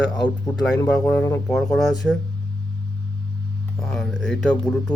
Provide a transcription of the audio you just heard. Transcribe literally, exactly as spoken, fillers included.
Output line বার করানো বার করা আছে। আর এইটা ব্লুটুথ।